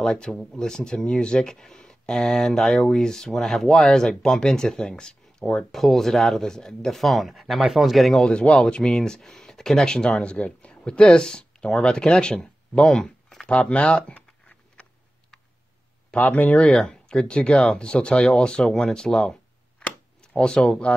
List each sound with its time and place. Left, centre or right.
0.0 s speech: centre
5.7 s speech: centre
8.2 s speech: centre
13.5 s speech: left
14.1 s a sound: left
16.2 s speech: left
16.7 s speech: centre